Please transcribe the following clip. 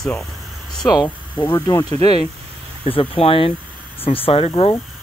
So what we're doing today is applying some Cytogro.